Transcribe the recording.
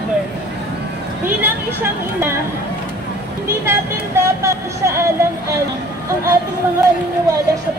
Bilang isang ina, hindi natin dapat isaalang-alang ang ating mga paniniwala sa